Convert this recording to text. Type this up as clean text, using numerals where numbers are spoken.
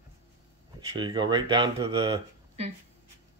Make sure you go right down to the